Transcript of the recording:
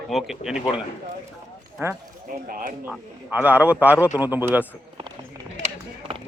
Okay, எண்ணி போடுங்க. ஆ, அது 66 ரூபா 99 காசு.